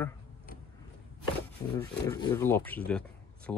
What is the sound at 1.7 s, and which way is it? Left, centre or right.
Speech, centre.